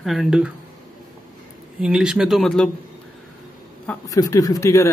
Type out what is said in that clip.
And English में तो मतलब 50-50 का।